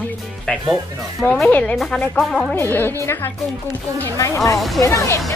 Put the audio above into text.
แตกโบ๊ะแน่นอน มองไม่เห็นเลยนะคะ ในกล้องมองไม่เห็นเลย นี่นะคะกุ้งกุ้งกุ้งเห็นไหมเห็นไหม อ๋อโอเค ไม่ต้องเห็น